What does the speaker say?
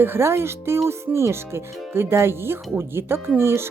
Граєш ти у сніжки, кидай їх у діток ніжки.